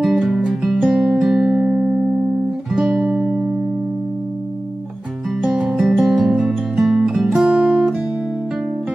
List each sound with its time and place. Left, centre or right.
0.0 s music: centre
2.7 s music: centre
5.4 s music: centre
7.3 s music: centre